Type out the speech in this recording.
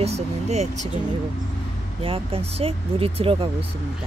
했었는데 지금 이거 약간씩 물이 들어가고 있습니다.